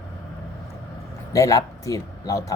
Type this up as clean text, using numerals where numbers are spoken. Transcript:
ได้รับที่เราทำ